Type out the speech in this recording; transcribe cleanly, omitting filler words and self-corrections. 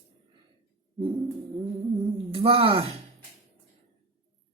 Два.